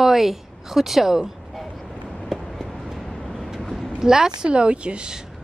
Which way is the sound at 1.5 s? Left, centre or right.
Centre.